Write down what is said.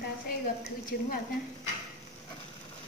Ta sẽ gập thử trứng vào nhé.